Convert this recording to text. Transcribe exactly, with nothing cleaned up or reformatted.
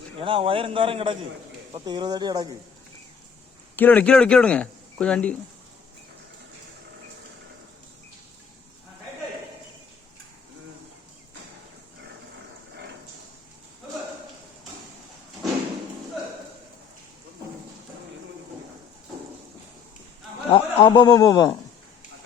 ஏன்னா ஒயருங்காரம் கிடக்கு, பத்து இருபது அடி கிடக்கு. கீழே விடுங்க, கீழே விடுங்க, கீழே விடுங்க கொஞ்சம் வண்டி. ஆ ஆ போ போ போ போ.